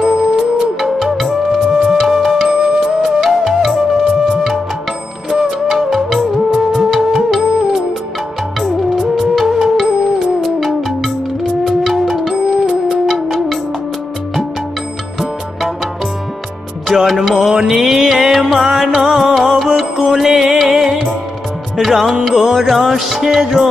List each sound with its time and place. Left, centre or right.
0.0 s music: centre
0.4 s music: centre
5.3 s music: centre
12.4 s music: centre
13.0 s music: centre
16.8 s music: centre